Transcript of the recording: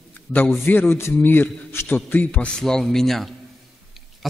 Да уверует мир, что Ты послал Меня».